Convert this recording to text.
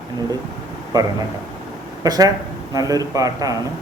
എന്നോട് പറയണം കേട്ടോ. പക്ഷേ നല്ലൊരു പാട്ടാണ്.